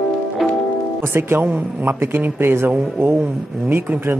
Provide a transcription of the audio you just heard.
Você que é uma pequena empresa ou um microempreendedor.